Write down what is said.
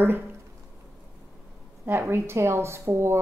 That retails for